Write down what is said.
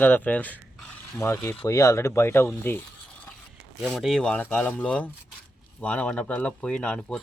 కదా ఫ్రెండ్స్, మాకు ఈ పొయ్యి ఆల్రెడీ బయట ఉంది. ఏమంటే ఈ వానాకాలంలో వాన పడినప్పుడల్లా పొయ్యి నానిపోతుంది.